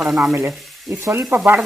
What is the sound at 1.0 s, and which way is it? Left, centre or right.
Speech, right.